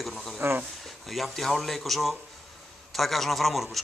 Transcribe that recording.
Leikurinn okkar við. Það er jafnt í hálfleik og svo taka það svona fram úr okkur.